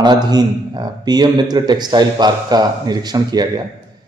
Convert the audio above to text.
निर्माणाधीन पीएम मित्र textile park का निरीक्षण किया गया।